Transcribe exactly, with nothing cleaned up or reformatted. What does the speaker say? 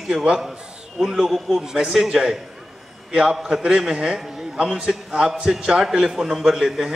के वक्त उन लोगों को मैसेज जाए कि आप खतरे में हैं। हम उनसे आपसे चार टेलीफोन नंबर लेते हैं।